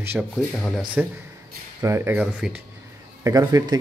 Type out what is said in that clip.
হিসাব করি তাহলে আছে প্রায় 11 ফিট। 11 ফিট থেকে।